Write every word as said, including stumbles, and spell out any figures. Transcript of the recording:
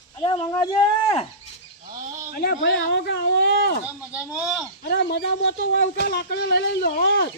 અરે મંગાજી, અરે ભાઈ, આવો કે આવો. મજામાં? અરે મજામાં તો હોય, ઉકા લાકડી લઈ લઈને દોડો.